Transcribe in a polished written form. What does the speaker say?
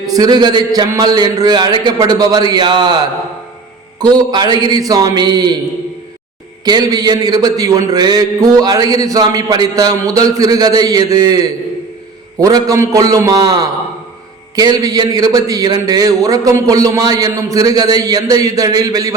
சிறுகதை செம்மல் என்று அழைக்கப்படுபவர் யார்? கு. அழகிரிசாமி. கேள்வி எண் 21. கு. அழகிரிசாமி படைத்த முதல் சிறுகதை எது? உறக்கம் கொள்ளுமா. கேள்வி எண் 22. உறக்கம் கொள்ளுமா என்னும் சிறுகதை எந்த இதழில் வெளி?